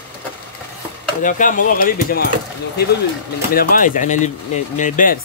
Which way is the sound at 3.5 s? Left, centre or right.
Left.